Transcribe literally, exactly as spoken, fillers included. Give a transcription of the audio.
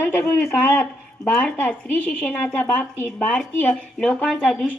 स्वातंत्र्यपूर्वी काळात भारतात स्त्री शिक्षणाच्या बाबतीत भारतीय लोकांचा दृष्टी.